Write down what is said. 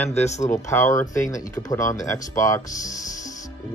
And this little power thing that you could put on the Xbox.